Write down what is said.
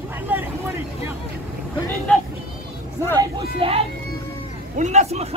الله يرحم والديك، خلي الناس مولاي بوسلهام والناس.